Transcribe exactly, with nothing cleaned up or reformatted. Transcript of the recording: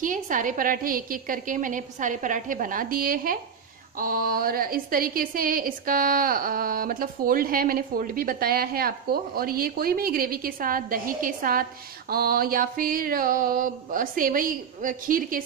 ये सारे पराठे एक एक करके मैंने सारे पराठे बना दिए हैं और इस तरीके से इसका आ, मतलब फोल्ड है, मैंने फोल्ड भी बताया है आपको। और ये कोई भी ग्रेवी के साथ, दही के साथ आ, या फिर आ, सेवई खीर के।